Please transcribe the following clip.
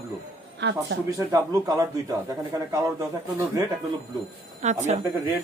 720 এর W colour দুইটা দেখেন, এখানে কালার দেওয়া আছে, একটা হলো রেড, একটা হলো ব্লু। আমি আপনাকে রেড।